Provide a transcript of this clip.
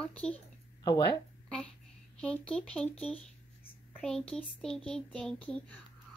A what? A hanky panky, cranky, stinky, danky.